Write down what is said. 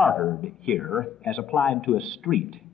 Chartered here as applied to a street.